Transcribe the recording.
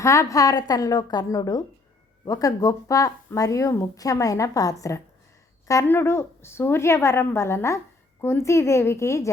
మహాభారతంలో కర్ణుడు ఒక గొప్ప మరియు ముఖ్యమైన పాత్ర. కర్ణుడు సూర్యవరం వలన కుంతీదేవికి.